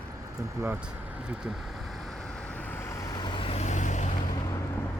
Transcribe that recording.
Ten plac. Idzie tym.